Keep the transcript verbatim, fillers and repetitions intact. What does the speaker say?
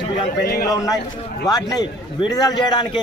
పెండింగ్లో ఉన్నాయి. వాటిని విడుదల చేయడానికి.